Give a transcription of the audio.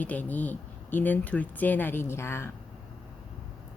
되니 이는 둘째 날이니라.